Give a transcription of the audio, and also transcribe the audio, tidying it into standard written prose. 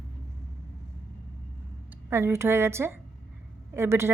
5 minute হয়ে গেছে। এর বেটে।